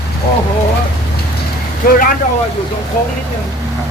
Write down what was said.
โอ้โห คือร้านเราอะอยู่ตรงโค้งนิดนึง